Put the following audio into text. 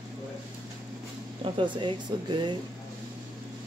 Don't those eggs look good?